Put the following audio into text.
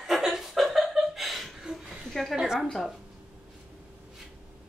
But you have to have your arms up.